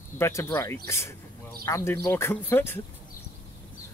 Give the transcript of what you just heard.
Better brakes and in more comfort.